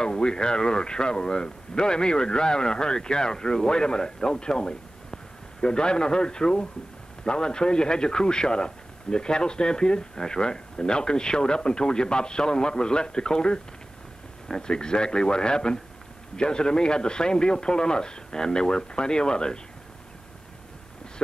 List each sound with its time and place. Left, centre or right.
0.0 s a man's voice: left